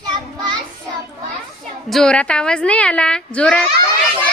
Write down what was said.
जोरात आवाज नाही आला, जोरात.